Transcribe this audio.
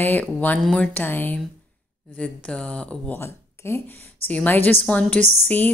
One more time with the wall. Okay, so you might just want to see.